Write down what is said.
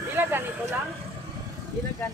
Ila ganito lang? Ila ganito.